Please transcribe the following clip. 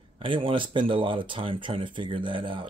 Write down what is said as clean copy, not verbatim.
I didn't want to spend a lot of time trying to figure that out.